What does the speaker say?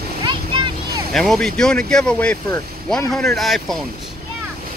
Right down here. And we'll be doing a giveaway for 100 iPhones. Yeah.